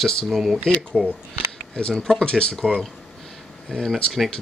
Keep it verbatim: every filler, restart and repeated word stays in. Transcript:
Just a normal air core, as in a proper Tesla coil, and it's connected.